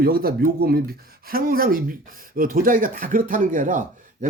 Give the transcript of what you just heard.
여기다 묘금 항상 이 도자기가 다 그렇다는 게 아니라.